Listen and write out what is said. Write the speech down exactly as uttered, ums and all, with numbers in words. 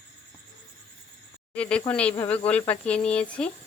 যে দেখুন, এইভাবে গোল পাকিয়ে নিয়েছি।